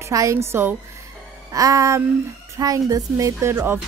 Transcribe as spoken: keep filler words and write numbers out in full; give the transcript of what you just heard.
Trying so um trying this method of.